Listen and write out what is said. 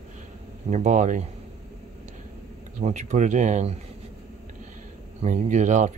in your body. Because once you put it in, I mean, you can get it out if